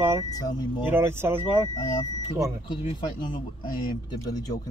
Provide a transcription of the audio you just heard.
About it? Tell me more. You're alright to tell us about it? I am. Could have been fighting on the Billy Joe.